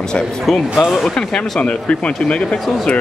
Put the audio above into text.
Concept. Cool. What kind of camera's on there? 3.2 megapixels or?